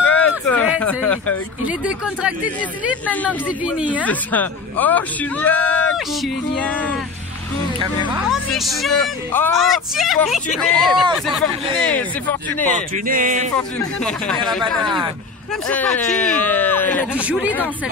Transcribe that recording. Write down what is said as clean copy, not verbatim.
Il est décontracté du slip maintenant que c'est fini, hein. Oh, Julien. Julien. Caméra. Oh, Michel. Oh, Fortuné. C'est Fortuné. C'est Fortuné. Fortuné. C'est Fortuné. La banane. Il a du joli dans cette.